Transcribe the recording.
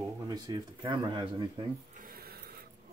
Let me see if the camera has anything.